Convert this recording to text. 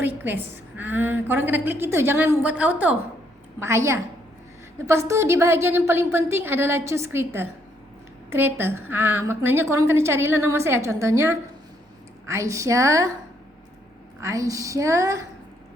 Request. Ha, korang kena klik itu, jangan buat auto. Bahaya. Lepas tu di bahagian yang paling penting adalah choose creator. Creator. Ha, maknanya korang kena carilah nama saya. Contohnya Aisyah. Aisyah.